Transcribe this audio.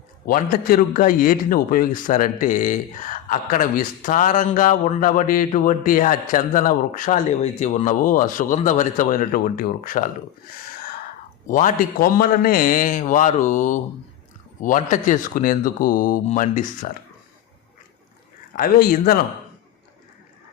వంట చెరుగ్గా ఏటిని ఉపయోగిస్తారంటే అక్కడ విస్తారంగా ఉండబడేటువంటి ఆ చందన వృక్షాలు ఏవైతే ఉన్నావో, ఆ సుగంధభరితమైనటువంటి వృక్షాలు, వాటి కొమ్మలనే వారు వంట చేసుకునేందుకు మండిస్తారు. అవే ఇంధనం.